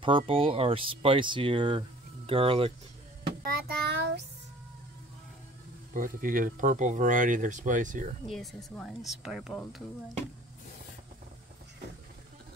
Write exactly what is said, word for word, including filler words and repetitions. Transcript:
Purple are spicier garlic. But if you get a purple variety, they're spicier. Yes, this one's purple too.